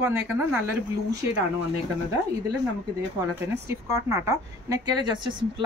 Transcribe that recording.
വന്നേക്കുന്നത് നല്ലൊരു ബ്ലൂ ആണ് വന്നേക്കുന്നത്. ഇതിൽ നമുക്ക് ഇതേപോലെ തന്നെ സ്റ്റിഫ് കോട്ടൺ ആട്ടോ. നെക്കിൽ ജസ്റ്റ് സിമ്പിൾ.